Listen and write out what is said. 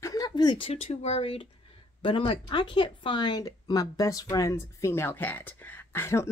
I'm not really too worried, but I'm like, I can't find my best friend's female cat. I don't